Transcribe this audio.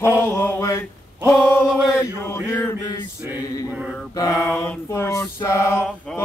Haul away, haul away, you'll hear me sing. We're bound for South.